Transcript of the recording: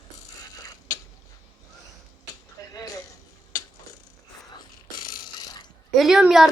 Ölüyorum, yardım.